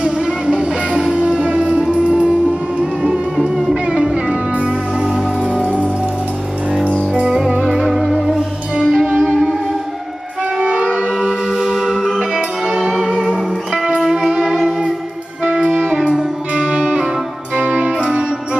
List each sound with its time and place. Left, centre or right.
0.0 s music: right
3.3 s music: centre
5.4 s music: right
7.2 s music: centre
10.6 s music: right
11.2 s singing bowl: centre
12.4 s music: centre
17.6 s music: right